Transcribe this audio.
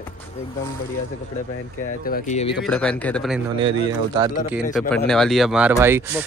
एकदम बढ़िया से कपड़े पहन के आए थे। बाकी ये भी कपड़े पहन के आए थे, पर इन्होंने दिए हैं उतार, क्योंकि इन पे पड़ने वाली है मार भाई।